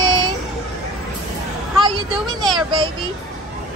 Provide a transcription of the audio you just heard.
How you doing there, baby?